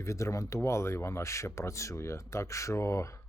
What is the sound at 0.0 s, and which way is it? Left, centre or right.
Speech, left.